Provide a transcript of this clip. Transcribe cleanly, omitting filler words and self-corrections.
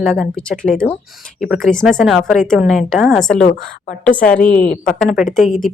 లాగా అనిపించట్లేదు. ఇప్పుడు క్రిస్మస్ అని ఆఫర్ అయితే ఉన్నాయంట. అసలు పట్టు శారీ పక్కన పెడితే ఇది.